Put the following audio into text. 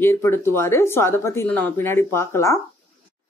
ஏற்படுத்துவாரு. So அதை பத்தி இன்னும் நம்ம பின்னாடி பார்க்கலாம்.